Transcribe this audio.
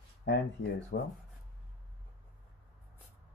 And here as well.